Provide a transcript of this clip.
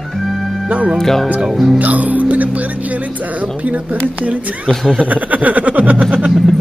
No, wrong. Gold. It's gold. Gold. Peanut butter jelly time. Peanut butter jelly time.